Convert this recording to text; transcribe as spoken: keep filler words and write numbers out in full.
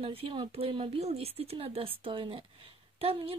Фирма Playmobil действительно достойная. Там нет.